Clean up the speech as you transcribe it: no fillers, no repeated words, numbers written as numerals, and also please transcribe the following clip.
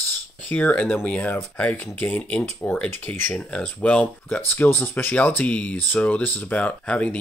here, and then we have how you can gain int or education as well. We've got skills and specialities. So this is about having the